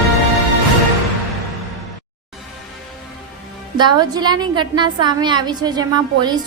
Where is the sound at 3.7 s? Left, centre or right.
Centre.